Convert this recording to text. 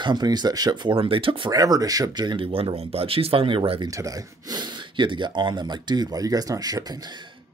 Companies that ship for him. They took forever to ship Jandy Wonder Woman, but she's finally arriving today. He had to get on them like, dude, why are you guys not shipping?